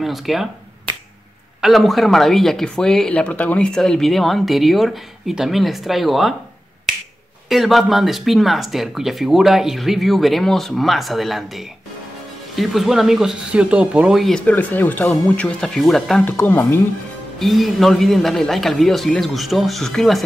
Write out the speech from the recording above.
Menos que a la Mujer Maravilla, que fue la protagonista del video anterior, y también les traigo a el Batman de Spin Master, cuya figura y review veremos más adelante. Y pues bueno amigos, eso ha sido todo por hoy. Espero les haya gustado mucho esta figura tanto como a mí. Y no olviden darle like al video si les gustó, suscríbanse.